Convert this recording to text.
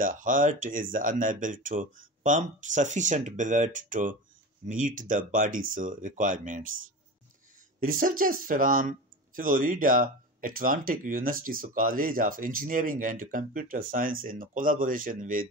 The heart is unable to pump sufficient blood to meet the body's requirements. Researchers from Florida Atlantic University's College of Engineering and Computer Science, in collaboration with